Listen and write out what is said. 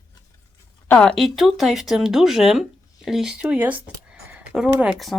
A, i tutaj w tym dużym liściu jest Rurexon.